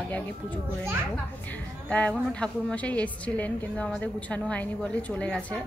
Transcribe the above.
আগে আগে পুজো করে নেব। তা এখনও ঠাকুরমশাই এসছিলেন, কিন্তু আমাদের গুছানো হয়নি বলে চলে গেছে।